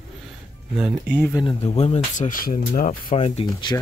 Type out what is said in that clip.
And then even in the women's section, not finding jack.